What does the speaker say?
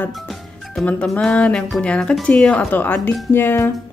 Teman-teman yang punya anak kecil atau adiknya.